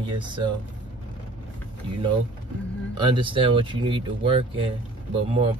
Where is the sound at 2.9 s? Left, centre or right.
Centre.